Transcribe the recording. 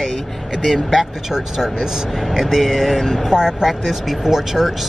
And then back to church service, and then choir practice before church.